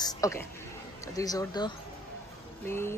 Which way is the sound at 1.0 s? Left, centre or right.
Centre.